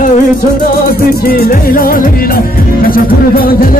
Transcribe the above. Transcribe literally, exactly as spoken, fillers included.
Tu naziki Leyla Leyla. Kaça kurban.